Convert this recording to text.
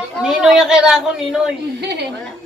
Ninoy ang kailangan ko, Ninoy.